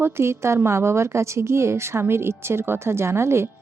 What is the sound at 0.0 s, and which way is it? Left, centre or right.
A woman's voice, right.